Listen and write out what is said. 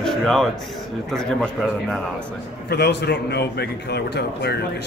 Shootout, it doesn't get much better than that, honestly. For those who don't know Megan Keller, what type of player is